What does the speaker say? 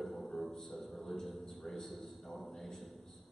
Groups as religions, races, nations.